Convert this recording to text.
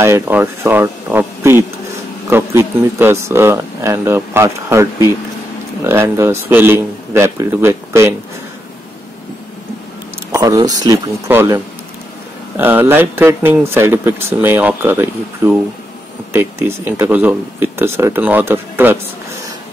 Tired or short of breath, cough with mucus, and fast heartbeat, and swelling, rapid weight gain, or sleeping problem. Life-threatening side effects may occur if you take this Intracoxol with certain other drugs.